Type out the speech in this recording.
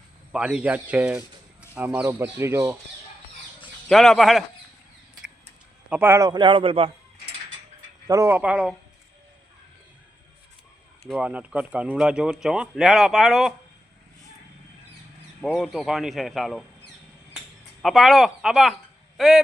પારિજાત છે. આ મારો ભત્રીજો. ચાલો અપા હેડો, અપા હેડો, લે હેડો બેલપા, ચલો અપા હેડો. જો આ નટખટ કાનુડા જેવો જ છે હો. લે હેડો અપા હેડો. બહુ તોફાની છે સાલો. અપા હેડો આબા એ.